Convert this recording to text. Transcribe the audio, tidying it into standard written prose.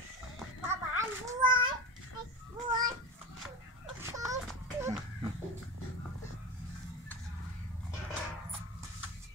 Bye bye.